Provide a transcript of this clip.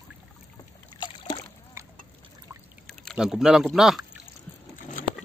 Langkop na, langkop na.